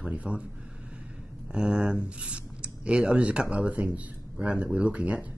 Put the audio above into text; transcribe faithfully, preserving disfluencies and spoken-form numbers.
Twenty-five. Um, yeah, I mean, there's a couple of other things, Graham, that we're looking at.